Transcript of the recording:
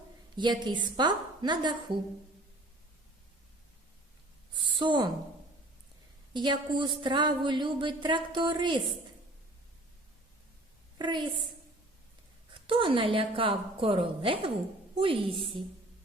який спав на даху? Сон. Яку страву любить тракторист? Рис. Хто налякав королеву у лісі?